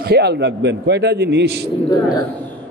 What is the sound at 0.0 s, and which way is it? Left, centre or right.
A man's voice, right.